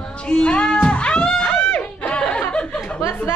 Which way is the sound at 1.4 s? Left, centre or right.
Left.